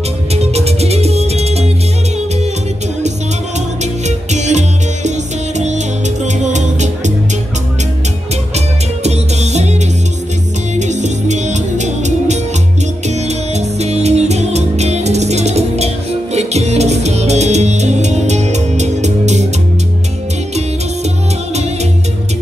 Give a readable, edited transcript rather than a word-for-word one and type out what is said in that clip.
Y no me deje de hablar con esa boca que ya besarla me provoca. Cuéntame de sus deseos y sus miedos, lo que le hace enloquecer. Hoy quiero saber, hoy quiero saber.